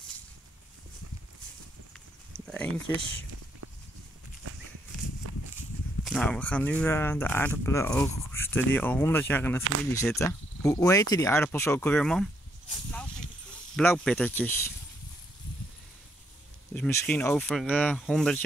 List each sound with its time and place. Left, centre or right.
2.3 s a sound: centre
3.6 s horse: right
5.2 s walk: right
6.0 s speech: centre
13.7 s speech: centre
16.7 s speech: centre